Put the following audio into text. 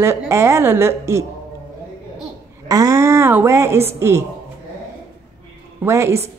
L L L I. Where is E? Where is